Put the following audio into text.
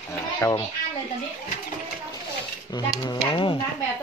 ครับผม เลยตอนนี้ จากนางแบบ